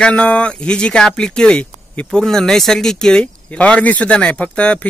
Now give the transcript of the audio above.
मित्रांनो, ही जी काय आपली केळी ही पूर्ण नैसर्गिक केळी, फवारणी सुद्धा नाही, फक्त.